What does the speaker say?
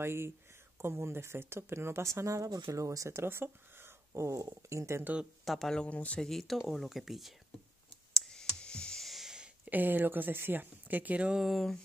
Ahí como un defecto, pero no pasa nada porque luego ese trozo o intento taparlo con un sellito o lo que pille. Lo que os decía, que quiero.